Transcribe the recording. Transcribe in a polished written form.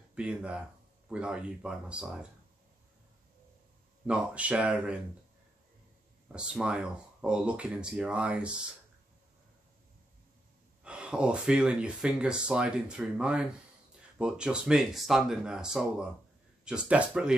Being there without you by my side. Not sharing a smile or looking into your eyes or feeling your fingers sliding through mine, but just me standing there solo, just desperately.